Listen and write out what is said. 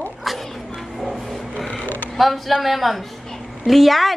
Mams lang may mams. Lian.